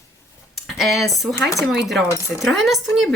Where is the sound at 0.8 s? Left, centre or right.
Centre.